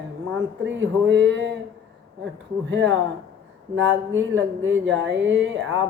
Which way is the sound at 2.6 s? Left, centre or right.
Right.